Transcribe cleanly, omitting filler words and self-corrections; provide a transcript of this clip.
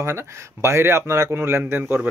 হয় না। বাইরে আপনারা কোনো লেনদেন করবেন।